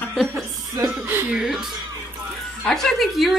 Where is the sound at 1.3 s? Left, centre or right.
Centre.